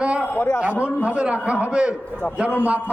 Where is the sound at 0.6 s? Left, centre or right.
Right.